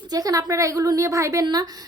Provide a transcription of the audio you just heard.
যেখানে আপনারা এগুলো নিয়ে ভাইবেন না।